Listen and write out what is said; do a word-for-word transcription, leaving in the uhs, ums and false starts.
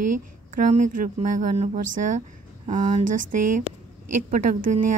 क्रमिक रूपमा गर्नुपर्छ। जस्तै एकपटक दुई।